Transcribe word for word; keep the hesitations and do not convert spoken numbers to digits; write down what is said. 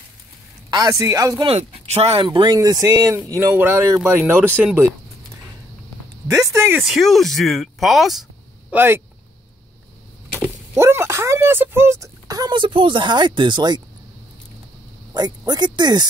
I see, I was gonna try and bring this in, you know, without everybody noticing, but this thing is huge, dude. Pause. Like, what am I, how am I supposed to, how am I supposed to hide this? Like, like, look at this.